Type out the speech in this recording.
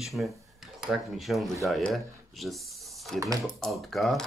Tak mi się wydaje, że z jednego autka.